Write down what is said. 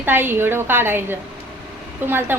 ताई व्हिडिओ काढायचं तुम्हाला तर.